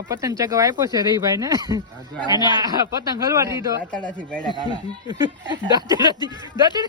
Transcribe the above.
પતંગ ચગાવવા આપ્યો છે રવિભાઈ ને અને આ પતંગ હલવાડી દીધો. દાંતડાથી પાડ્યા કાળા. દાંતડાથી. દાંતડા.